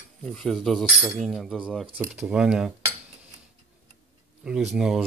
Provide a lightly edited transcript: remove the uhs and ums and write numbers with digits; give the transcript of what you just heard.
Już jest do zostawienia, do zaakceptowania. Luz nałożony.